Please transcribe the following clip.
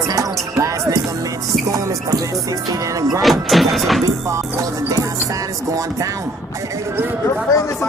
Town. Last nigga meant to school, Mr. Man 6 feet in the ground. Catch a beef all the day outside, it's going down. Your friend is.